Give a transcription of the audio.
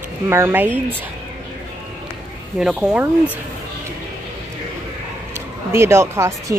Mermaids, unicorns. The adult costume.